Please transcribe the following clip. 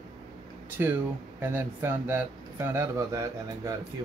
Two, and then found out about that, and then got a few